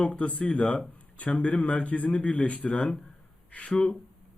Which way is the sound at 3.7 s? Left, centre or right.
Left.